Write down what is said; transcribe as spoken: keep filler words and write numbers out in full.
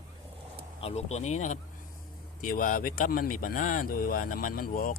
เอาลูกตัวนี้นะครับ ที่ว่าเวกกับมันมีปัญหาโดยว่าน้ำมันมันรั่วออก